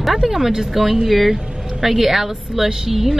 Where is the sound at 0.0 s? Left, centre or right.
Centre.